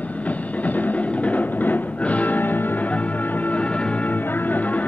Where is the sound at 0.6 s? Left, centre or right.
Left.